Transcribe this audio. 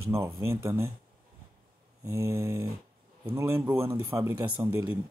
90, né? Eu não lembro o ano de fabricação dele.